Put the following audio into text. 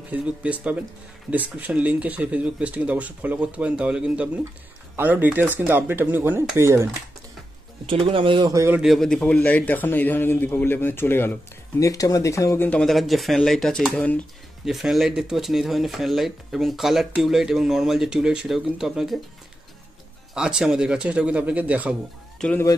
Facebook page পাবেন, description লিঙ্কে সেই ফেসবুক পেজটি কিন্তু অবশ্যই ফলো করতে পারেন, তাহলে কিন্তু আপনি আরও ডিটেলস কিন্তু আপডেট আপনি ওখানে পেয়ে যাবেন। চলে কিন্তু আমাদের হয়ে গেল দীপাবলি লাইট দেখানো, এই ধরনের কিন্তু দীপাবলি আপনাদের চলে গেল। নেক্সট আমরা দেখে নেবো কিন্তু আমাদের কাছে যে ফ্যান লাইট আছে, এই ধরনের যে ফ্যান লাইট দেখতে পাচ্ছেন, এই ধরনের ফ্যান লাইট এবং কালার টিউবলাইট এবং নর্মাল যে টিউবলাইট সেটাও কিন্তু আপনাকে আছে আমাদের কাছে, সেটাও কিন্তু আপনাকে দেখাবো। চলুন এবার।